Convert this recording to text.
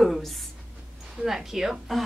Isn't that cute?